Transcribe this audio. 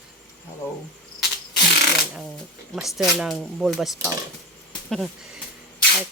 Hello. Yan ang master ng Bulbas Pao.